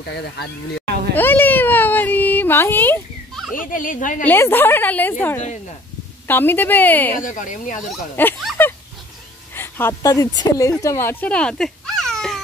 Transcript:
ওলে বাবারি, মাহি লেজ ধরে না, লেজ ধরে না, কামি দেবে। এমনি আদর করো। হাতটা দিচ্ছে, লেজটা মারছে না হাতে।